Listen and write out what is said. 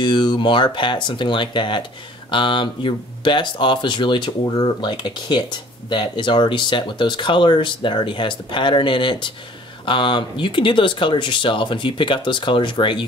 Marpat, something like that. Your best off is really to order like a kit that is already set with those colors, that already has the pattern in it. You can do those colors yourself, and if you pick out those colors, great.